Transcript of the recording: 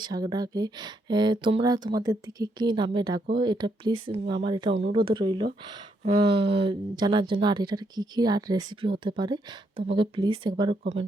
শাকটাকে তোমরা তোমাদের দিকে কী নামে ডাকো, এটা প্লিজ আমার এটা অনুরোধ রইল জানার জন্য। আর এটার কী কী আর রেসিপি হতে পারে, তোমাকে প্লিজ একবার কমেন্ট।